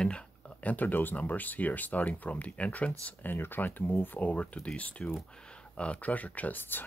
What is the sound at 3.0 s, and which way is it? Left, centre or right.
Speech, left.